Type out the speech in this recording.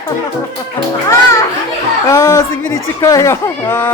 아, 승민이 축하해요. 아.